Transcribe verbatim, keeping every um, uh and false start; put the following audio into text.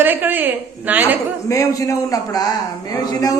ఇక్కడ నాయనకు. మేము చిన్నగా ఉన్నప్పుడా? మేము చిన్నగా.